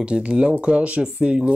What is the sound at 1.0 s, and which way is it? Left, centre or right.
Speech, centre.